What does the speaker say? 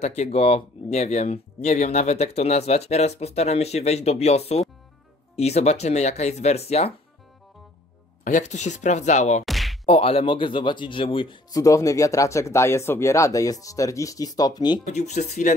Takiego, nie wiem nawet jak to nazwać. Teraz postaramy się wejść do BIOSu i zobaczymy, jaka jest wersja. A jak to się sprawdzało? O, ale mogę zobaczyć, że mój cudowny wiatraczek daje sobie radę. Jest 40 stopni. Chodził przez chwilę.